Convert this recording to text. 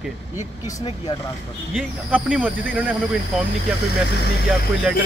ये किसने किया ट्रांसफर? ये अपनी मर्जी से, इन्होंने हमें कोई इन्फॉर्म नहीं किया, कोई मैसेज नहीं किया, कोई लेटर।